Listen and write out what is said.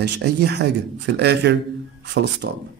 أي حاجة. في الآخر full stop.